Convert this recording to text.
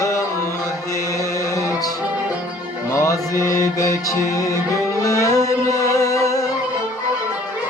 Mı hiç mazideki günlere?